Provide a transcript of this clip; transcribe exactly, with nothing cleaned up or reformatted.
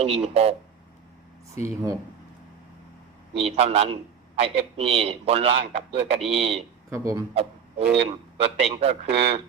สี่หก สี่หก มีเท่านั้น ไอ เอฟ นี่บนล่างกลับด้วยก็ดี ครับผม เอาเติมตัวเต็งก็คือ